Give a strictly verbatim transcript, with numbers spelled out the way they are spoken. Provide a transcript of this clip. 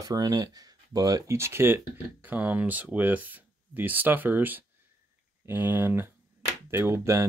In it, but each kit comes with these stuffers, and they will then